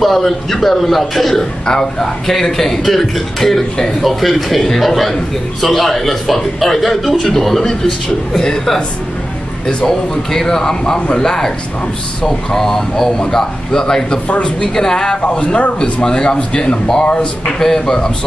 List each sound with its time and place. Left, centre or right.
0.0 s a man's voice: centre
1.7 s a man's voice: centre
4.0 s a man's voice: centre
9.8 s a man's voice: centre
12.5 s a man's voice: centre
14.2 s speech: left
14.7 s a man's voice: centre
15.4 s speech: left
17.6 s a man's voice: centre